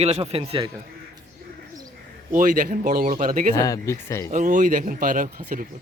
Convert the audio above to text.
এগুলো সব fancy item. ওই দেখেন বড় বড় পায়রা দেখেছেন? হ্যাঁ, বিগ সাইজ। আর ওই দেখেন পায়রা খাঁচের উপর।